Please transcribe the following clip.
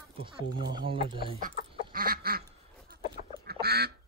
Before my holiday.